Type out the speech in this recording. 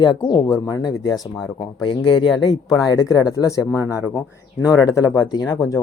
ஏரியாவுக்கும் ஒவ்வொரு மண் வித்தியாசமாக இருக்கும். இப்போ எங்கள் ஏரியாவில் இப்போ நான் எடுக்கிற இடத்துல செம்மண்ணாக இருக்கும். இன்னொரு இடத்துல பார்த்தீங்கன்னா கொஞ்சம்.